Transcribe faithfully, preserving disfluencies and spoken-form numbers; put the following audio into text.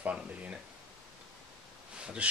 Front of the unit. I'll just